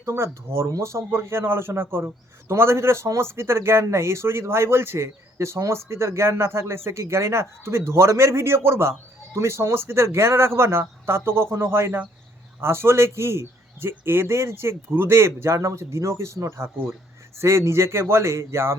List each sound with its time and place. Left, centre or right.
0.0 s speech: right